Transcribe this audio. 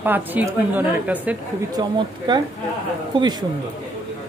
পাঁচি কুন্দনের একটা সেট, খুবই চমৎকার, খুবই সুন্দর।